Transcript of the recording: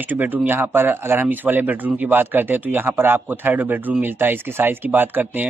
Next bedroom यहाँ पर अगर हम इस वाले बेडरूम की बात करते हैं तो यहाँ पर आपको थर्ड बेडरूम मिलता है। इसके साइज की बात करते हैं।